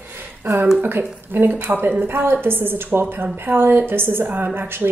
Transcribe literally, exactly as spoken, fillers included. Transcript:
Um, okay, I'm gonna pop it in the palette. This is a twelve pound palette. This is um, actually